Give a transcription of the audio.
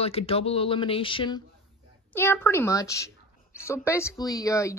Like a double elimination? Yeah, pretty much. So basically, you